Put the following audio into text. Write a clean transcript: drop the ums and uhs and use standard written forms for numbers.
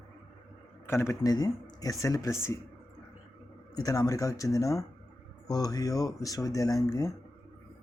కనిపెట్టినది SL ప్రెస్సీ. ఇతను అమెరికాకు చెందిన ఓహియో విశ్వవిద్యాలయానికి.